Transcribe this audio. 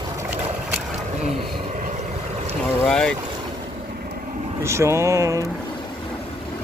Alright. Fish on.